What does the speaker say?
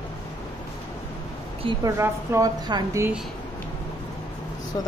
Keep a rough cloth handy so